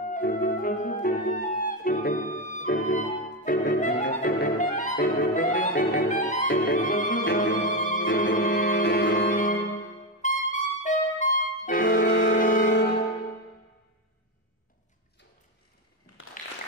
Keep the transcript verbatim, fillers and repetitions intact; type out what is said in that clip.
(no speech)